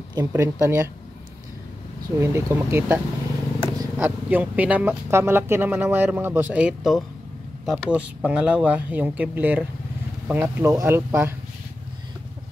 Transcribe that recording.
Imprinta niya. So hindi ko makita. At yung pinakamalaki naman na wire mga boss ay ito. Tapos pangalawa yung Kevler, pangatlo Alpha.